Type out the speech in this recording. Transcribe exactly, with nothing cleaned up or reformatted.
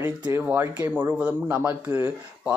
அழித்து வாழ்க்கை முழுவதும் நமக்கு.